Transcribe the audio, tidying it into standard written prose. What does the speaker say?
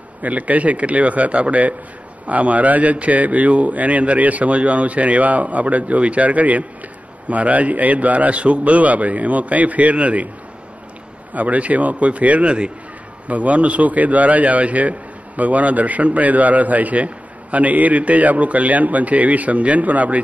એટલે કહે છે કેટલી વખત આપણે આ મહારાજ જ છે, બીજું એની અંદર એ સમજવાનું છે ને એવા આપણે જો વિચાર કરીએ, મહારાજ એ દ્વારા સુખ બધું આપે છે, એમાં કંઈ ફેર નથી. આપણે છે એમાં કોઈ ફેર નથી. ભગવાનનું સુખ એ દ્વારા જ આવે છે, ભગવાનના દર્શન પણ એ દ્વારા થાય છે અને એ રીતે જ આપણું કલ્યાણ પણ છે, એવી સમજણ પણ આપણી.